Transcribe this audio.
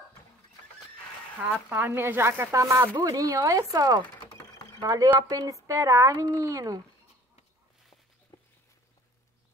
Rapaz, minha jaca tá madurinha, olha só. Valeu a pena esperar, menino.